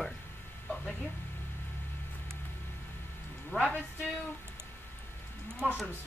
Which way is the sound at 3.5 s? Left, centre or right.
Left.